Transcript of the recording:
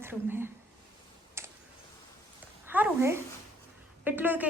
Bathroom હે, સારું હે એટલું.